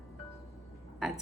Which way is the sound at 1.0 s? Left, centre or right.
Centre.